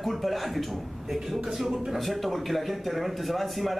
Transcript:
Culpa del árbitro. Es que nunca ha sido culpa. ¿No es cierto? Porque la gente realmente se va encima del